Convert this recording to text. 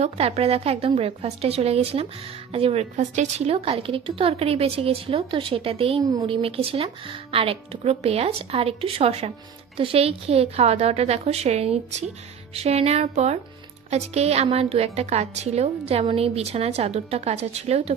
হোক, তারপরে দেখো একদম ব্রেকফাস্টে চলে গেছিলাম। আজকে ব্রেকফাস্টে ছিল কালকের একটু তরকারি বেঁচে গেছিলো, তো সেটা দিয়েই মুড়ি মেখেছিলাম আর এক টুকরো পেঁয়াজ আর একটু শসা। তো সেই খেয়ে খাওয়া দাওয়াটা দেখো সেরে নিচ্ছি। সেরে নেওয়ার পর আজকে আমার দু একটা কাজ ছিল, যেমন এই বিছানা চাদরটা কাচা ছিল, তো।